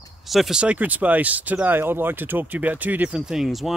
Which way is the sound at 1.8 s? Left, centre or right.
Right.